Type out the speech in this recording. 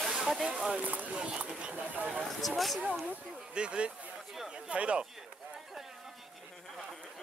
Xwedê. Çima şiga umut. Dê, dê. Peyda.